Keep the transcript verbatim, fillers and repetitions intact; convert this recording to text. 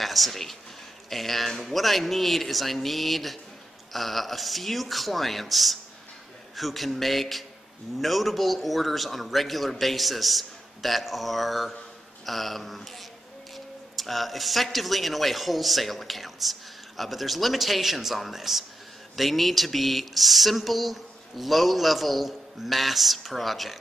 Capacity. And what I need is I need uh, a few clients who can make notable orders on a regular basis that are um, uh, effectively, in a way, wholesale accounts. Uh, but there's limitations on this. They need to be simple, low-level mass projects.